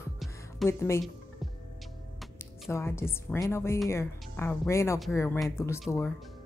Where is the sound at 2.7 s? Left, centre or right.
Centre.